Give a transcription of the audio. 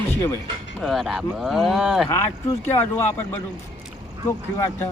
છીએ ભાઈ. બરાબર. સાચું જ કહેવા જો આપણે બધું ચોખ્ખી વાત છે.